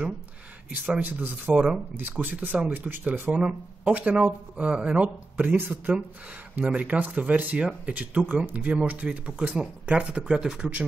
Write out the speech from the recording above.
И с това мисля да затворя дискусията, само да изключа телефона. Още едно от предимствата на американската версия е, че тук, и вие можете да видите по-късно, картата, която е включена.